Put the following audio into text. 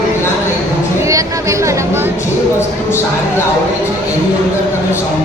જ્ઞાન આપ્યું છે કે તમને જે વસ્તુ સારી આવડે છે એની અંદર તમે.